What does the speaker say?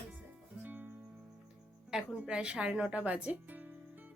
এখন প্রায় 9:30 বাজে।